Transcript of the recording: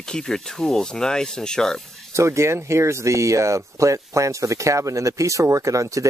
Keep your tools nice and sharp. So again, here's the plans for the cabin, and the piece we're working on today.